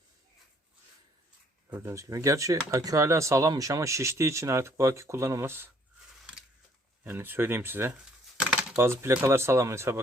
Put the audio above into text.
Gördüğünüz gibi. Gerçi akü hala sağlammış ama şiştiği için artık bu akü kullanılmaz. Yani söyleyeyim size. Bazı plakalar sağlam. Mesela.